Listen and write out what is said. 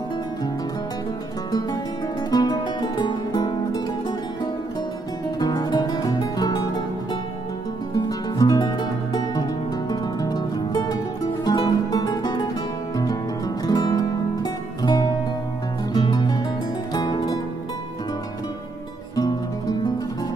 (no speech)